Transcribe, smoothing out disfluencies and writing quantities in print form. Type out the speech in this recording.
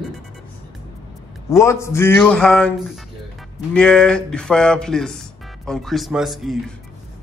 What do you hang near the fireplace on Christmas Eve?